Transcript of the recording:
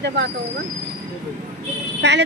जब आता होगा पहले।